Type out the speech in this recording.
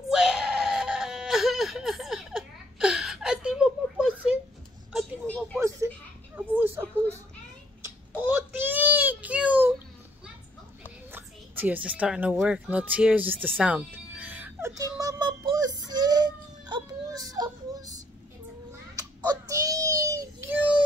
Ati mama pose. Ati mama pose. Abus, abus. Oh, thank you. Tears are starting to work. No tears, just the sound. Ati mama pose. Abus, abus. Oh, thank you.